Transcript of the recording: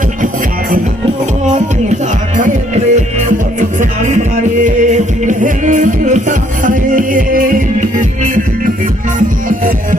จาก จากไมตรีสงสารปราณีเห็นใจ